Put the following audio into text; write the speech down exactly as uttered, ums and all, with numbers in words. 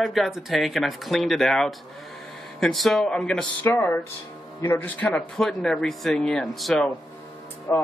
I've got the tank and I've cleaned it out, and so I'm gonna start, you know, just kind of putting everything in. So.